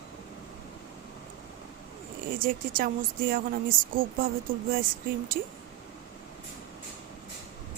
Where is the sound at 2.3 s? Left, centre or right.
Right.